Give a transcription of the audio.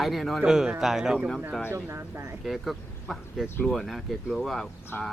ายแน่นอน เออตายแล้ว จมน้ำตาย จมน้ำตาย แกก็ปะแกกลัวนะแกกลัวว่าพา